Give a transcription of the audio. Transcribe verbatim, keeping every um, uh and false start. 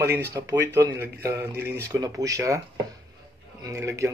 Malinis na po ito. Nilag, uh, nilinis ko na po siya. Nilagyan